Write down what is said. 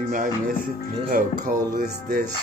You might miss it. How cold is that?